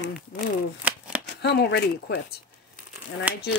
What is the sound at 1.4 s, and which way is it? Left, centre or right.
Speech, left.